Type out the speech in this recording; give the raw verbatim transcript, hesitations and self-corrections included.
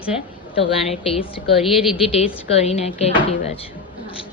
છે. તો હવે આને ટેસ્ટ કરીએ. રીતિ, ટેસ્ટ કરીને કે કેવા છે.